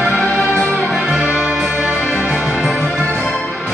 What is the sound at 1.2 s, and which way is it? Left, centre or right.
Music, centre.